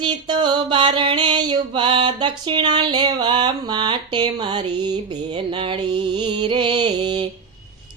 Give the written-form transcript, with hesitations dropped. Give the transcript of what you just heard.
તો બારણે ઊભા દક્ષિણા લેવા માટે મારી બેનડી રે.